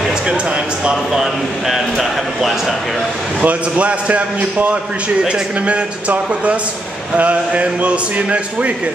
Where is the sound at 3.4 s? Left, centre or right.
Right.